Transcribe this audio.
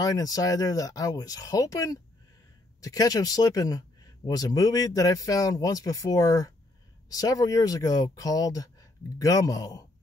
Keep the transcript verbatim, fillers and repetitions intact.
Inside there that I was hoping to catch him slipping was a movie that I found once before several years ago called Gummo.